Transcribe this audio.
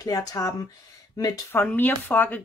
Erklärt haben, mit von mir vorgegeben.